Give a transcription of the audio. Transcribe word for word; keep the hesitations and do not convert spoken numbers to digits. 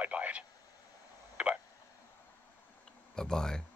By it. Goodbye. Bye-bye.